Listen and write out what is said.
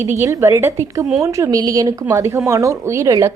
ரீதியில் வருடத்திற்கு 3 மில்லியனுக்கும் அதிகமானோர் உயிரிழக்க.